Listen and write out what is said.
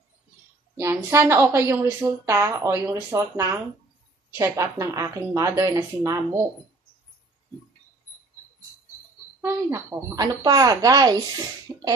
Yan. Sana okay yung resulta o yung result ng check-up ng aking mother na si Mamu. Ay, nako. Ano pa, guys?